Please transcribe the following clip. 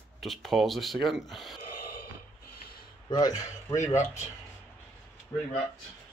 Just pause this again. Right, rewrapped.